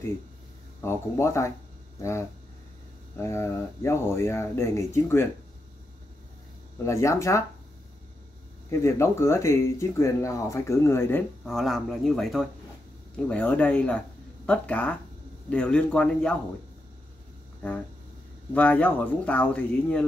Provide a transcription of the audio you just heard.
Thì họ cũng bó tay. Giáo hội đề nghị chính quyền là giám sát cái việc đóng cửa, thì chính quyền là họ phải cử người đến, họ làm là như vậy thôi. Như vậy ở đây là tất cả đều liên quan đến giáo hội. Và giáo hội Vũng Tàu thì dĩ nhiên.